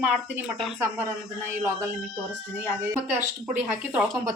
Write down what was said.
ಮಾಡ್ತೀನಿ ಮಟನ್ ಸಾಂಬಾರು ಅನ್ನೋದನ್ನ ಈ ವ್ಲಾಗಲ್ಲಿ ನಿಮಗೆ ತೋರಿಸ್ತೀನಿ. ಹಾಗೆ ಮತ್ತೆ ಅಷ್ಟು ಪುಡಿ ಹಾಕಿ ತೊಳ್ಕೊಂಬರ್ತೀನಿ.